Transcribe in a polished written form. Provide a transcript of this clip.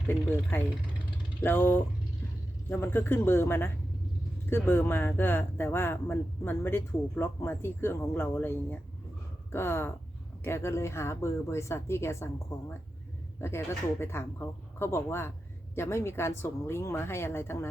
เป็นเบอร์ใคร แล้วมันก็ขึ้นเบอร์มานะ ขึ้นเบอร์มาก็แต่ว่ามันไม่ได้ถูกล็อกมาที่เครื่องของเราอะไรอย่างเงี้ย ก็แกก็เลยหาเบอร์บริษัทที่แกสั่งของอะ แล้วแกก็โทรไปถามเขา เขาบอกว่าจะไม่มีการส่งลิงก์มาให้อะไรทั้งนั้น